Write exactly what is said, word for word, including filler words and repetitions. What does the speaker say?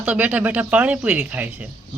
તો બેઠા બેઠા પાણીપુરી ખાય છે.